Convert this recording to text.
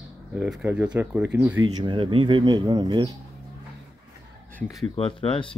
Ela vai ficar de outra cor aqui no vídeo, mas ela é bem vermelhona mesmo. Assim que ficou atrás, assim.